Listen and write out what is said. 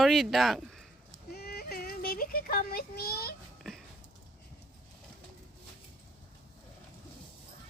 Sorry, duck. Baby could come with me.